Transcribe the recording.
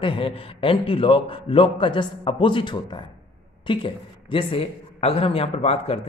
हैं anti log, log का just opposite होता है, ठीक है। जैसे अगर हम यहाँ पर बात करते